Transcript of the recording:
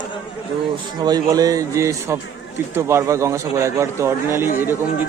তো সবাই বলে যে সব তীর্থ বারবার, গঙ্গাসাগর একবার। তো অরিজিনালি এরকম যদি।